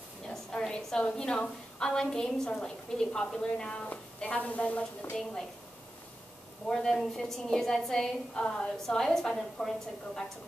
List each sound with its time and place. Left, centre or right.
0.3 s a woman's voice: centre
5.1 s a woman's voice: centre
6.7 s a woman's voice: centre